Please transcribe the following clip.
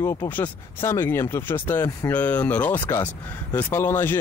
Poprzez samych Niemców, przez ten rozkaz, spalona ziemia.